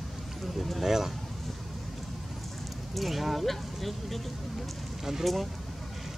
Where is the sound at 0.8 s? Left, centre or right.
Centre.